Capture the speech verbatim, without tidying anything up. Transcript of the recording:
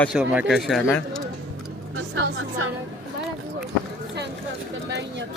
Açalım arkadaşlar hemen. Bayrak. Bayrak biz olsun. Sen kalk da ben yap.